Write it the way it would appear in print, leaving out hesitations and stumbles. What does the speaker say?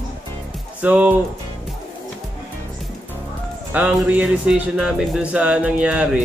So, ang realization namin dun sa nangyari,